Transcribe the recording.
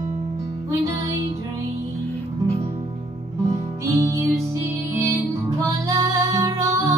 When I dream, do you see in color?